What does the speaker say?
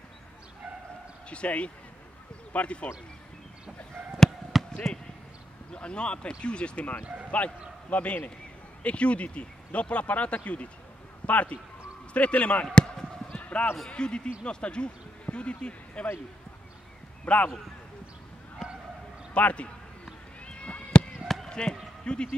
Ci sei? Parti forte. Sì. No, no, aspetta, chiuse ste mani. Vai, va bene. E chiuditi. Dopo la parata chiuditi. Parti. Strette le mani. Bravo, chiuditi, no, sta giù, chiuditi e vai lì. Bravo. Parti. Sì, chiuditi.